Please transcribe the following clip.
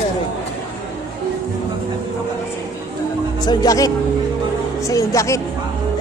Sa yung jacket. Sa yung jacket.